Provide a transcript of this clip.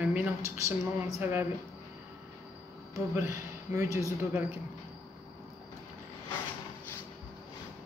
مېنىڭ چىقىشىمنىڭ سەۋەبى بۇ بىر مۆجىزىدۇ بەلكىم.